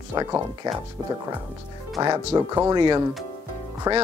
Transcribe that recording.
I call them caps, but they're crowns. I have zirconium crowns.